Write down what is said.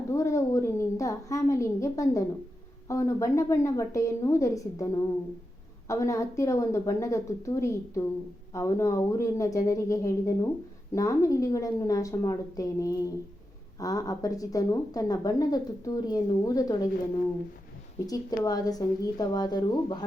ದೂರದ ಊರಿನಿಂದ ಹ್ಯಾಮಲಿನ್ಗೆ ಬಂದನು. ಅವನು ಬಣ್ಣ ಬಣ್ಣ ಬಟ್ಟೆಯನ್ನೂ ಧರಿಸಿದ್ದನು. ಅವನ ಹತ್ತಿರ ಒಂದು ಬಣ್ಣದ ತುತ್ತೂರಿ ಇತ್ತು. ಅವನು ಆ ಊರಿನ ಜನರಿಗೆ ಹೇಳಿದನು, ನಾನು ಇಲಿಗಳನ್ನು ನಾಶ ಮಾಡುತ್ತೇನೆ. ಆ ಅಪರಿಚಿತನು ತನ್ನ ಬಣ್ಣದ ತುತ್ತೂರಿಯನ್ನು ಊದತೊಡಗಿದನು. ವಿಚಿತ್ರವಾದ ಸಂಗೀತವಾದರೂ ಬಹಳ.